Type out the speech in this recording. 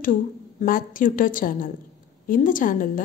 To Math Tutor channel. இந்த சேனலில்.